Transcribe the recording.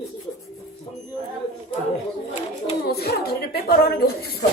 어머, 사람 다리를 빼빠로 하는 게 어딨어.